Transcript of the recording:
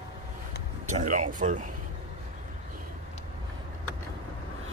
Turn it on first.